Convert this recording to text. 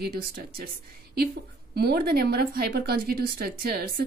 Structures. If more the number of hyperconjugative structures,